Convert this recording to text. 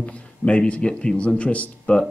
maybe to get people's interest, but